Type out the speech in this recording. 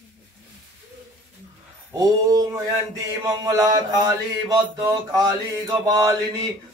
ওম জয়ন্তী মঙ্গলা কালী বদ্ধ কালী কপালিনী।